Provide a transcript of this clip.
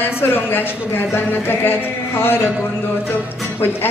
Szorongás fog el benneteket, ha arra gondoltok, hogy